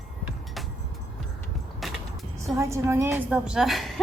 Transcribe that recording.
Słuchajcie, no nie jest dobrze.